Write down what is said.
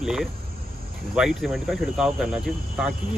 Layer white cement का छिड़काव करना चाहिए ताकि।